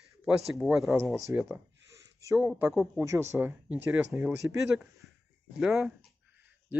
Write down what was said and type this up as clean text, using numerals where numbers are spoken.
Пластик бывает разного цвета. Все, вот такой получился интересный велосипедик для